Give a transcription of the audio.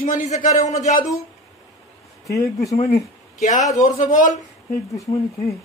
दुश्मनी से करे उन्होंने जादू? थी एक दुश्मनी। क्या? जोर से बोल। एक दुश्मनी थी।